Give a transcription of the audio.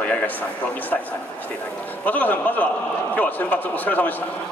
八重樫さんと水谷さんに来ていただきます。松岡さん、まずは今日は先発お疲れ様でした。